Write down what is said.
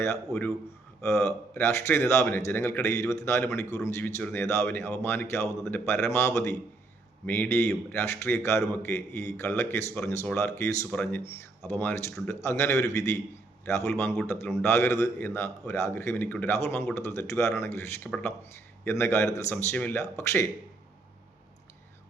ഒരു രാഷ്ട്രീയ നേതാവിനെ, ജനങ്ങൾക്കിടയിൽ 24 മണിക്കൂറും ജീവിച്ച ഒരു നേതാവിനെ അപമാനിക്കാവുന്നതിന്റെ പരമാവധി മീഡിയയും രാഷ്ട്രീയക്കാരുമൊക്കെ ഈ കള്ളക്കേസ് പറഞ്ഞ്, സോളാർ കേസ് പറഞ്ഞ് അപമാനിച്ചിട്ടുണ്ട്. അങ്ങനെ ഒരു വിധി രാഹുൽ മാങ്കൂട്ടത്തിൽ ഉണ്ടാകരുത് എന്ന ഒരാഗ്രഹം എനിക്കുണ്ട്. രാഹുൽ മാങ്കൂട്ടത്തിൽ തെറ്റുകാരനാണെങ്കിൽ ശിക്ഷിക്കപ്പെടണം എന്ന കാര്യത്തിൽ സംശയമില്ല. പക്ഷേ